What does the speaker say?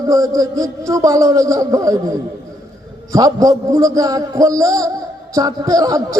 হয়েছে, কিচ্ছু ভালো রেজাল্ট হয়নি। সব ভোটগুলোকে এক করলে চারটে রাজ্য।